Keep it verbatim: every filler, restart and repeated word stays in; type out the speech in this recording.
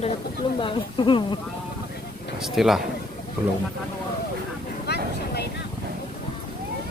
Udah dapet belum, Bang? Pastilah belum.